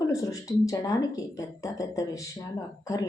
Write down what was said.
సృష్టించడానికి పెద్ద పెద్ద విషయాలు అక్కర్లేదు.